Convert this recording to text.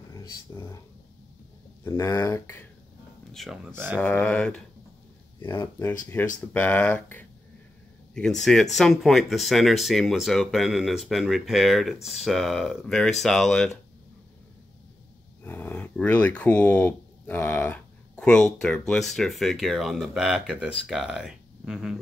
There's the neck. Show them the back. Side. Yep, here's the back. You can see at some point the center seam was open and has been repaired. It's very solid. Really cool quilt or blister figure on the back of this guy.